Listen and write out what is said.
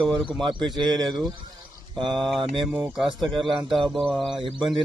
వరకు మాఫీ చేయలేదు. మేము కాస్తకర్ల అంతా ఇబ్బంది.